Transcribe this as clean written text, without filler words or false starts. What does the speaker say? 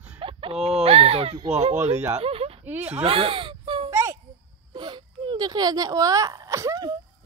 Ô, lười rồi chịu ô lười dạ. Chỉ cho cái. Được rồi này quá.